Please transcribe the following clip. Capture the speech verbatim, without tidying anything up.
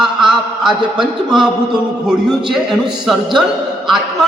આ આ જે પંચમહાભૂતોનું ઘોડિયું છે એનું સર્જન આત્મા.